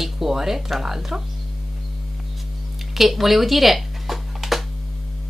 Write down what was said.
Cuore, tra l'altro, che volevo dire.